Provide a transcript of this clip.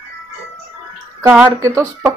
Car के तो।